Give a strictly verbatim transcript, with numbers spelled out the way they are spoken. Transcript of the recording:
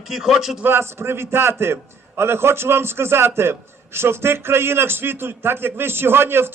Які хочуть вас привітати. Але хочу вам сказати, що в тих країнах світу, так як ви сьогодні в